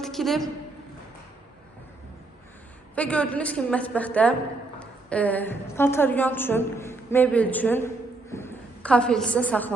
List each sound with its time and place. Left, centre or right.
0.0 s a woman's voice: centre
2.9 s a woman's voice: centre